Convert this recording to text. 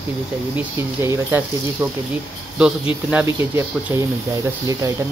KG चाहिए, 20 KG चाहिए, 50 KG, 100 KG, 200, जितना भी केजी आपको चाहिए मिल जाएगा स्लेट आइटम।